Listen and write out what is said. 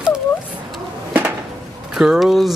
Girls.